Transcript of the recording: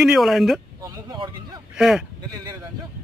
नि होला नि त। मुखमा अड्किन्छ। ए। त्यसले लिएर जान्छ।